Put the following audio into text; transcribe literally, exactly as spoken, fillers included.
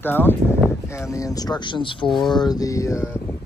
Down, and the instructions for the uh,